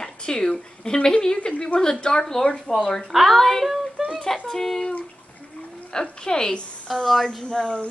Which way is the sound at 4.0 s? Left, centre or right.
Centre.